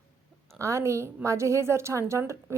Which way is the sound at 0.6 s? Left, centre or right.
Right.